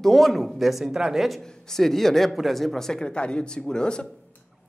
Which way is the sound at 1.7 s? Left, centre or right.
Centre.